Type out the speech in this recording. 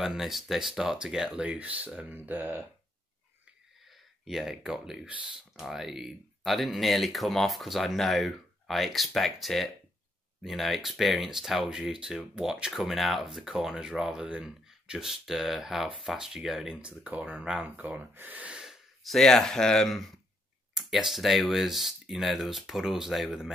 When they start to get loose, and yeah, it got loose. I didn't nearly come off because I know I expect it. You know, experience tells you to watch coming out of the corners rather than just how fast you're going into the corner and round the corner. So yeah, yesterday was, you know, there was puddles. They were the